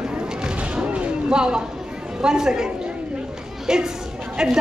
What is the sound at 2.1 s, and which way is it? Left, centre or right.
A woman's voice, centre.